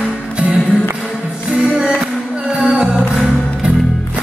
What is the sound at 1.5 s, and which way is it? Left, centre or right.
Music, centre.